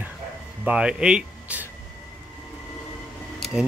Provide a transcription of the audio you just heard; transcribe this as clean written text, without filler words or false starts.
by 8. And